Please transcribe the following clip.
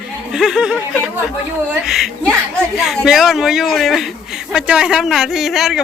แม่อ้วนบ่อยู่ ยากเลยพี่น้อง แม่อ้วนบ่อยู่นี่ ป้าจ้อยทำหน้าที่แทนก็